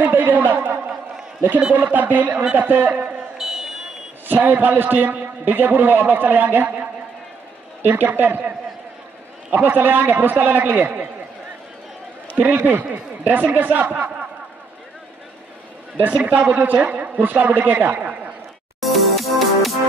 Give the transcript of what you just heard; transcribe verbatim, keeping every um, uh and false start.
दे लेकिन गोल तब्दील उनका से semifinalist team DJ बुरहो आप लोग चले आएंगे। टीम कैप्टन आप लोग चले आएंगे पुरस्कार लेने के लिए। तिरिल्पी ड्रेसिंग के साथ ड्रेसिंग का बुझे छे पुरस्कार बड़े का।